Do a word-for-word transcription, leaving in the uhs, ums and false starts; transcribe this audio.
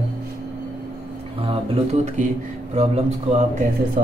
Bluetooth की problems को आप कैसे सॉल्व।